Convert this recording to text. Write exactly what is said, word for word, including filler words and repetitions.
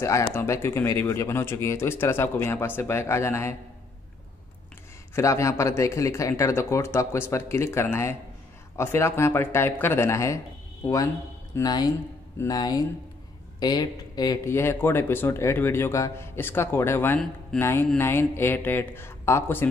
आ जाता हूँ बैक, क्योंकि मेरी वीडियो ओपन हो चुकी है। तो इस तरह से आपको भी यहाँ पर से बैक आ जाना है। फिर आप यहाँ पर देखें लिखा enter the code, तो आपको इस पर क्लिक करना है और फिर आपको यहाँ पर टाइप कर देना है one nine nine eight eight. यह है code episode eight video का, इसका कोड है one nine nine eight eight. आपको।